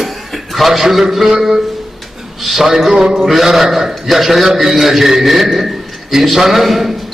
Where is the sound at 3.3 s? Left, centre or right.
Centre.